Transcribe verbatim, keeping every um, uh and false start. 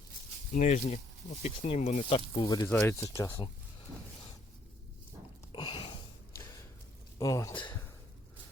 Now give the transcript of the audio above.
Нижні. Ну, фіг з ним, вони так повирізаються з часом. От.